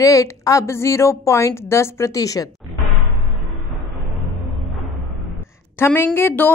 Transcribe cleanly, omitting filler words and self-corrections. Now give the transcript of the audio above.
Rate अब 0.10%। थमेंगे दो।